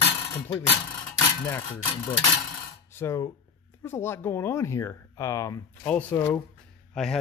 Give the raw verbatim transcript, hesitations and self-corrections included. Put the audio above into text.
completely knackered and broken. So there's a lot going on here. Um, also, I had